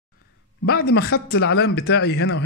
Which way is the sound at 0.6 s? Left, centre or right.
Left.